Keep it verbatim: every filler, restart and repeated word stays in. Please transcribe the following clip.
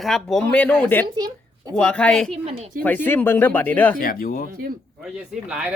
ครับผมเมนูเด็ด ซิม ขัวไข่ ซิมมันนี่ ข่อยซิมเบิ่งเด้อบัดนี้เด้อ แซ่บอยู่ ชิม โอ้ยอย่าซิมหลาย.